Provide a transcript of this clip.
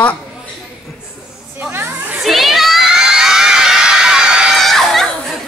します。